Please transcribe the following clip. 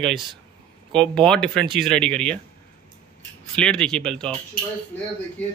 Guys को बहुत different चीज़ ready करी है। फ्लेयर देखिए पहले तो आप। भाई फ्लेयर देखिए।